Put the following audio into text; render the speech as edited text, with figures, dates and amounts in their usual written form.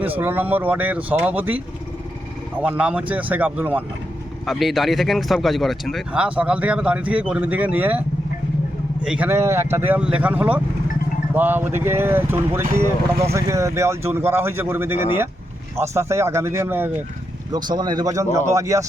16 নম্বর ওয়ার্ডের সভাপতি, আমার নাম হচ্ছে শেখ আব্দুল মান্নান। আপনি দাঁড়িয়ে থাকেন, সব কাজ করাচ্ছেন, তাই তো? হ্যাঁ, সকাল থেকে আমি দাঁড়িয়ে থেকে কর্মীদিকে নিয়ে এইখানে একটা দেওয়াল লেখান হলো, বা ওদিকে চুন করেছি, গোটা দশেক দেওয়াল চুন করা হয়েছে কর্মীদিকে নিয়ে। আস্তে আস্তে আগামী দিন লোকসভা নির্বাচন যত আগিয়ে আসছে।